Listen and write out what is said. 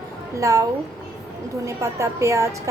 লাউ, ধনেপাতা, পেঁয়াজ।